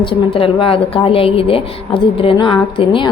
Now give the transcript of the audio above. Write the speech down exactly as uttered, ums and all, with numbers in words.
ಅಂತಾರಲ್ವ, ಅದು ಖಾಲಿಯಾಗಿದೆ, ಅದು ಇದ್ರೇನು ಹಾಕ್ತೀನಿ.